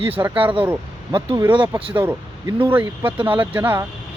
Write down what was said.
ಈ ಸರ್ಕಾರದವರು ಮತ್ತು ವಿರೋಧ ಪಕ್ಷದವರು 224 ಜನ.